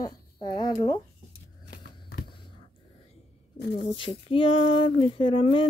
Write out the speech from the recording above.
Pararlo. Y luego chequear ligeramente.